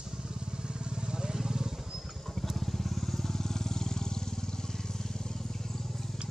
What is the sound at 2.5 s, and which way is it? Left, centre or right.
Vehicle, centre.